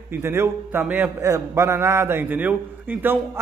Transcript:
Entendeu? Também é bananada, entendeu? Então,